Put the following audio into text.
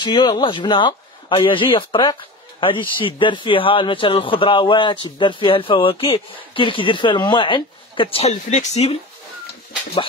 يلاه جبناها، هي جاية في الطريق. هذه الشيء دار فيها مثلا الخضروات، دار فيها الفواكه، كاين اللي كيدير فيها المواعن، كتحل flexible.